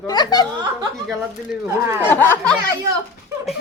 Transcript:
কি কালার দিলি? আইয়ো।